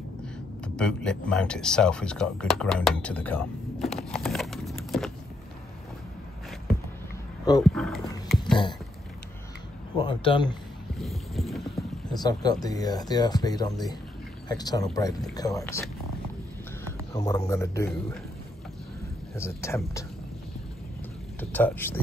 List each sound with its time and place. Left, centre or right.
0.7 s speech: centre
7.6 s speech: centre
9.9 s speech: centre
11.0 s boat: centre
12.2 s speech: centre
17.1 s speech: centre
19.3 s speech: centre
21.4 s speech: centre